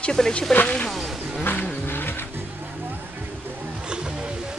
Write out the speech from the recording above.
Chúpele, chúpele, mijo.